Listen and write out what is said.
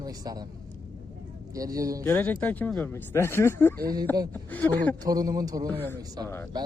Görmek isterdim. Geleceğe dönüş. Gelecekten kimi görmek isterdin? Gelecekten torunumun torununu görmek isterdim. Evet. Ben.